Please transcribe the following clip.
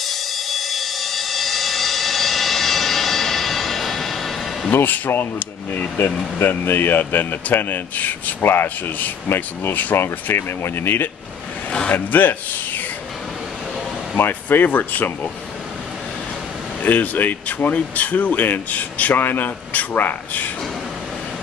A little stronger than the 10-inch splashes, makes a little stronger statement when you need it. And this, my favorite cymbal, is a 22-inch China Trash.